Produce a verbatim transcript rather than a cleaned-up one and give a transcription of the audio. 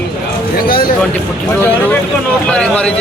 ఇటువంటి పుట్టినరోజులు మరీ మరీ.